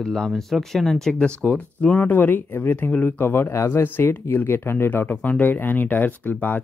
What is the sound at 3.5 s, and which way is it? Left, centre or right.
Speech, left.